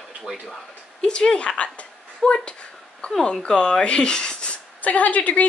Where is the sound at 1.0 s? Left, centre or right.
Left.